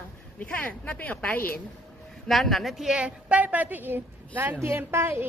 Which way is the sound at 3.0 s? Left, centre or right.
Centre.